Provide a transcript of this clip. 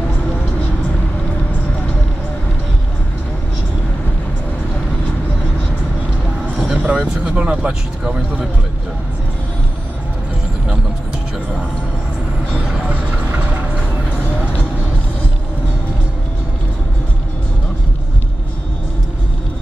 Ten pravý přechod byl na tlačítka, oni to vypli, jo. Takže teď nám tam skočí červená. No.